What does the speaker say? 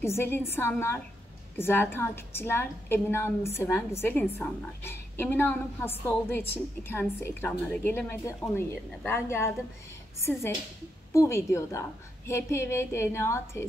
Güzel insanlar, güzel takipçiler, Emine Hanım'ı seven güzel insanlar. Emine Hanım hasta olduğu için kendisi ekranlara gelemedi. Onun yerine ben geldim. Size bu videoda HPV DNA testi